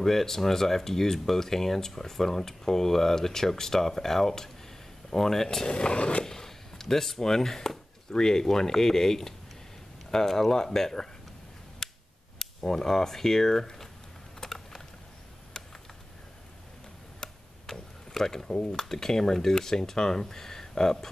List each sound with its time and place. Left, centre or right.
0.0 s speech: centre
5.7 s speech: left
6.2 s speech: centre
11.8 s a sound: centre
12.4 s speech: centre
14.4 s typing: centre
17.2 s tick-tock: centre
18.6 s speech: centre